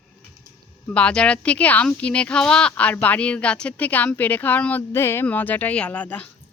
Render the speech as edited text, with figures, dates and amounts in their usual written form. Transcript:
বাজারের থেকে আম কিনে খাওয়া আর বাড়ির গাছের থেকে আম পেড়ে খাওয়ার মধ্যে মজাটাই আলাদা।